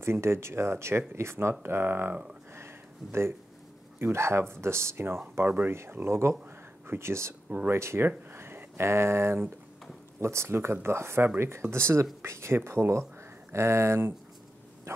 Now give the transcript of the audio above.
Vintage check. If not, you would have this, you know, Burberry logo, which is right here. And let's look at the fabric. This is a pique polo, and